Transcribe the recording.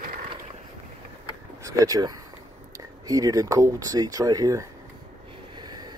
It's got your heated and cooled seats right here.